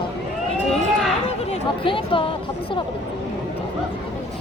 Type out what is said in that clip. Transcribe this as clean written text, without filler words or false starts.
조용히 좀 하라 그래. 아, 그니까 닥치라 그랬지.